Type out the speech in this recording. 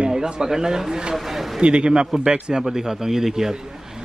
आएगा, पकड़ना जरा। ये देखिए मैं आपको बैक से यहाँ पर दिखाता हूँ। ये देखिए आप।